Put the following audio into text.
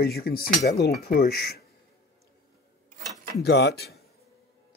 As you can see, that little push got